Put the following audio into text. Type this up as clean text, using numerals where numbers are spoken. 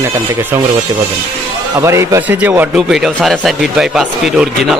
এখান থেকে সংগ্রহ করতে পারবেন। আবার এই পাশে যে ওয়ার্ডরোব, এটাও 4.5 feet by 5 feet original.